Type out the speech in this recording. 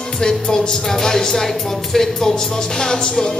Vind ons naar wij zijn, want vind ons was plaats.